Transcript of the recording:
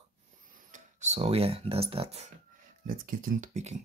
So yeah, that's that. Let's get into picking.